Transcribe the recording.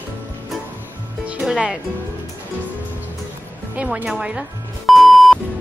超靚，希望有位啦。